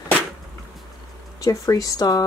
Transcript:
Jeffree Star.